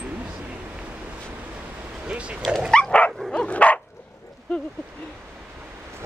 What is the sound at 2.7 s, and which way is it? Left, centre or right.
Dog, centre.